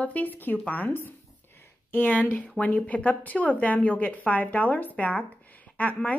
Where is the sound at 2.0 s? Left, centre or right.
Left.